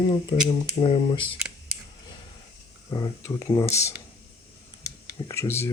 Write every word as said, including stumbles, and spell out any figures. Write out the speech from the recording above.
Перемкнемось. Так, тут у нас мікрозі.